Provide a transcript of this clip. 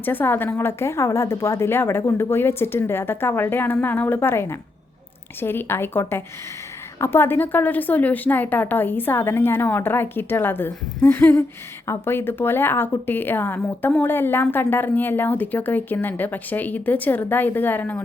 സാധനങ്ങളൊക്കെ അവൾ അതിൽ അവിടെ കൊണ്ടുപോയി വെച്ചിട്ടുണ്ട്. അതൊക്കെ അവളുടെ ആണെന്നാണ് അവൾ പറയണത്. ശരി, ആയിക്കോട്ടെ. അപ്പോൾ അതിനൊക്കെ ഉള്ളൊരു സൊല്യൂഷനായിട്ടാട്ടോ ഈ സാധനം ഞാൻ ഓർഡർ ആക്കിയിട്ടുള്ളത്. അപ്പോൾ ഇതുപോലെ ആ കുട്ടി, മൂത്ത മോളെല്ലാം കണ്ടറിഞ്ഞ് എല്ലാം ഒതുക്കിയൊക്കെ വെക്കുന്നുണ്ട്. പക്ഷേ ഇത് ചെറുതായത് കാരണം കൊണ്ട്.